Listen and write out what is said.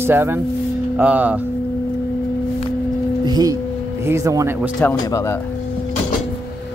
7. He's the one that was telling me about that.